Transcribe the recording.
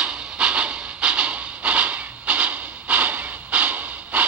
(no speech)